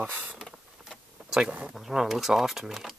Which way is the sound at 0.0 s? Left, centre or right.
Right.